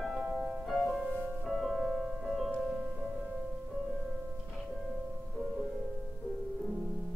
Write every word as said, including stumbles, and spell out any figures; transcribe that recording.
(no speech)